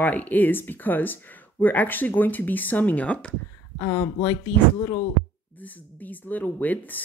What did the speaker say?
Is because we're actually going to be summing up like these little widths.